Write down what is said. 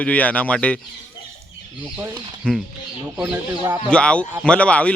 જોઈએ આના માટે? લોકોને તો જો આવું મતલબ આવી.